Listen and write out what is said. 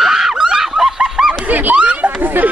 Is it eating?